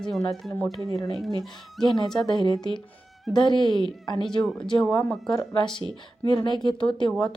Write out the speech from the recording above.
जीवनातील मोठे निर्णय घेण्याचा धैर्य येईल. आणि जेव्हा मकर राशी निर्णय घेतो तेव्हा.